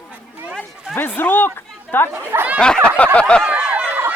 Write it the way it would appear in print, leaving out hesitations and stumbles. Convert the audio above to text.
Без рук? Так?